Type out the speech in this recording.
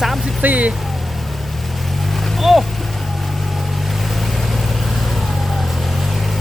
34 โอ้